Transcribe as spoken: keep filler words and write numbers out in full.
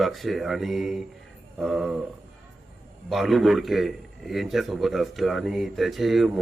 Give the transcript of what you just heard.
अक्षय आणि अ, बालू बोडके यांच्यासोबत असतो आणि त्याचे.